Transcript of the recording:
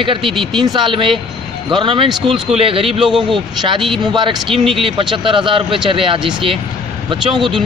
करती थी। 3 साल में गवर्नमेंट स्कूल है, गरीब लोगों को शादी की मुबारक स्कीम निकली, 75,000 रुपये चल रहे आज इसके बच्चों को।